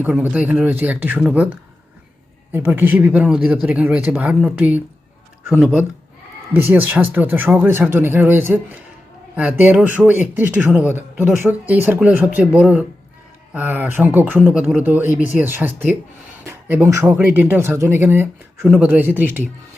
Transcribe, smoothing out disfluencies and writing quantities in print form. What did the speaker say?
কর্মকর্তা, এখানে রয়েছে একটি শূন্যপদ। এরপর কৃষি বিপণন অধিদপ্তর, এখানে রয়েছে 52টি শূন্যপদ। বিসিএস স্বাস্থ্য অর্থাৎ সহকারী সার্জন, এখানে রয়েছে 1331টি শূন্যপদ। তো দর্শক, এই সার্কুলার সবচেয়ে বড় সংখ্যক শূন্যপদ মূলত এই বিসিএস স্বাস্থ্যে। এবং সহকারী ডেন্টাল সার্জন, এখানে শূন্যপদ রয়েছে 30টি।